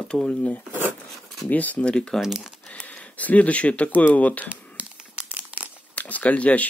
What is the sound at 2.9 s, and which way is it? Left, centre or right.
Speech, left.